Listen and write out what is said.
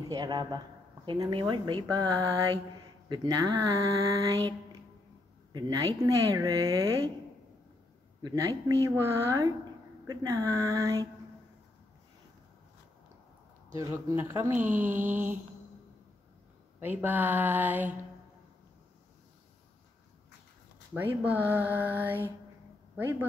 Si Araba. Okay na, Mayward. Bye-bye. Good night. Good night, Mary. Good night, Mayward. Good night. Tulog na kami. Bye-bye. Bye-bye. Bye-bye.